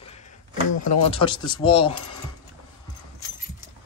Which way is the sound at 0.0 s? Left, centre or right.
Left.